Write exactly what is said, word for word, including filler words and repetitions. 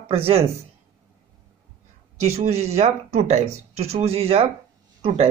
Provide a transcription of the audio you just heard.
Presence. Tissues is of two types. Tissues is of two types.